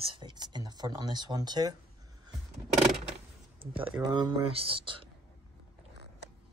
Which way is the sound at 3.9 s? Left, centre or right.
Centre.